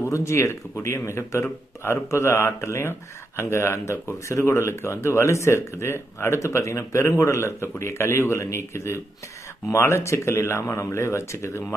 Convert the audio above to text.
உறிஞ்சி எடுக்கக்கூடிய மிக அற்புத ஆற்றலையும் அங்கே அந்த சிறுகுடலுக்கு வந்து வலு சேர்க்குது. அடுத்து பார்த்திங்கன்னா பெருங்குடலில் இருக்கக்கூடிய கழிவுகளை நீக்குது. மலச்சிக்கல் இல்லாமல் நம்மளே வச்சுக்குது.